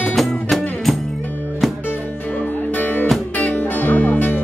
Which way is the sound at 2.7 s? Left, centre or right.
Left.